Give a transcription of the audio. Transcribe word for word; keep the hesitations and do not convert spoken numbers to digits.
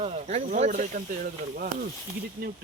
ಹುಳ ಹೊಡೆದೈತೆ ಅಂತ ಹೇಳಿದ್ರಲ್ವಾ, ಈಗ ಇದಕ್ಕೆ ನೀವು.